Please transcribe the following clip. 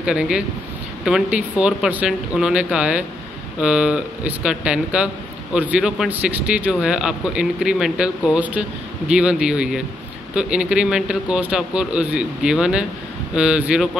करेंगे। 24% उन्होंने कहा है इसका 10 का, और 0.60 जो है आपको incremental cost given दी हुई है। तो इंक्रीमेंटल कॉस्ट आपको गिवन है 0.